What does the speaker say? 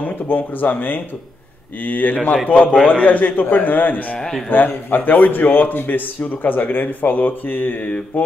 Muito bom o cruzamento. E ele matou a bola e ajeitou pro Hernanes. Né? Até o idiota imbecil do Casagrande falou que, pô,